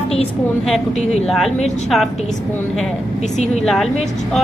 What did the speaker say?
Tea spoon है कुटी हुई लाल मिर्च, हाफ टी स्पून है पिसी हुई लाल मिर्च। और।